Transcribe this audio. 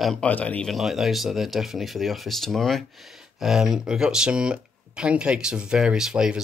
I don't even like those, so they're definitely for the office tomorrow. We've got some pancakes of various flavours.